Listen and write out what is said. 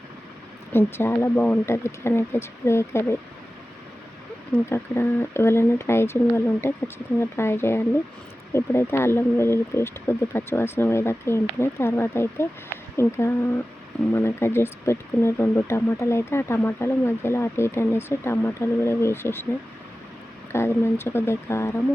చాలా బాగుంటుంది ఇట్లనైతే చిక్కుడుకాయ కర్రీ. ఇంకా అక్కడ ఎవరైనా ట్రై చేయని వాళ్ళు ఉంటే ఖచ్చితంగా ట్రై చేయండి. ఇప్పుడైతే అల్లం వెల్లుల్లి పేస్ట్ కొద్ది పచ్చివాసన పోయేదాకా వేపిన తర్వాత అయితే ఇంకా మనం కట్ చేసి పెట్టుకున్న 2 టమాటాలు అయితే ఆ టమాటాలు మధ్యలో అటు ఇటు అనేసి టమాటాలు కూడా వేసేసిన. ఇంకా అది మంచిగా కొద్దిగా కారం.